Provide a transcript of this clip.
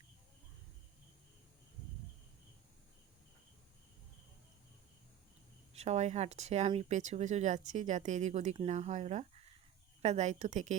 সবাই হাঁটছে, আমি পেছু পেছু যাচ্ছি যাতে এদিক ওদিক না হয় ওরা, একটা দায়িত্ব থেকে।